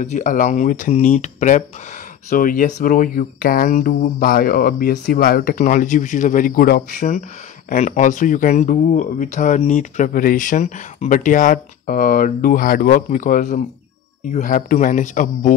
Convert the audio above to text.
Along with NEET prep. So yes bro, you can do BSc biotechnology, which is a very good option, and also you can do with a NEET preparation. But yeah, do hard work because you have to manage a both.